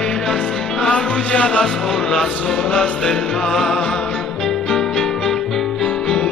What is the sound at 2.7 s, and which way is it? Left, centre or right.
Music, left.